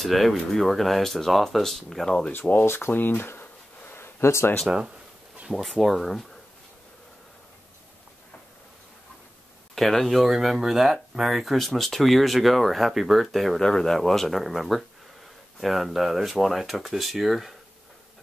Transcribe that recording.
Today we reorganized his office and got all these walls cleaned. That's nice now. More floor room. Kenan, you'll remember that. Merry Christmas 2 years ago, or happy birthday, or whatever that was, I don't remember. And there's one I took this year.